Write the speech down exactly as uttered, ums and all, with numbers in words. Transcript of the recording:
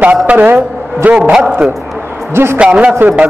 तात्पर्य है, जो भक्त जिस कामना से।